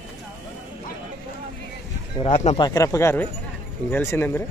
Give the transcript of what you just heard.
రాత్న పక్కరప్ప గారు మీకు తెలిసిందే మీరు.